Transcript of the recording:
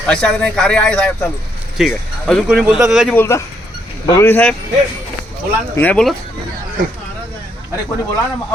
अशा नाही कार्य आहे साहेब चालू. ठीक आहे. अजून कोणी बोलता? काकाजी बोलता? बबली साहेब? बोला ना. नाही बोलत. अरे, कोणी बोला ना.